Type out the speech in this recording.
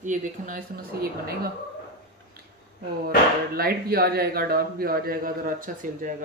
ये देखना इस तरह से ये बनेगा और लाइट भी आ जाएगा, डार्क भी आ जाएगा, ज़रा अच्छा सिल जाएगा।